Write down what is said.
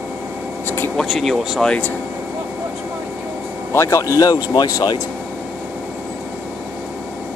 Just keep watching your side. I got loads my side.